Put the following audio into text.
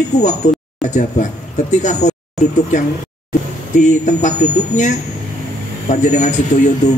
Iku waktu mustajabat. Ketika duduk yang di tempat duduknya, panjenengan sedaya.